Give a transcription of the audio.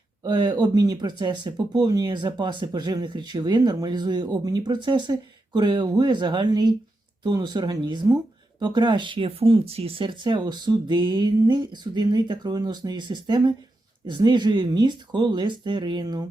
Обмінні процеси, поповнює запаси поживних речовин, нормалізує обмінні процеси, коригує загальний тонус організму, покращує функції серцево-судинної та кровоносної системи, знижує вміст холестерину.